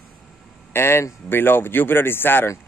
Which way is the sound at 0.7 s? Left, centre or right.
Left.